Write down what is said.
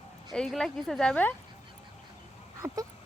এইগুলা কিসে যাবে? হাতে।